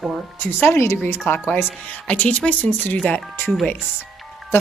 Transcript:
or 270 degrees clockwise, I teach my students to do that two ways. The